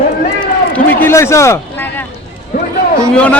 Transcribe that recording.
তুমি কি লইছ? তুমিও না।